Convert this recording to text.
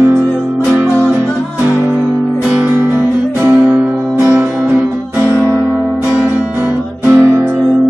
(no speech)